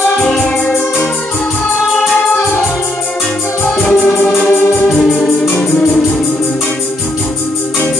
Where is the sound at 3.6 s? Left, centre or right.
Left.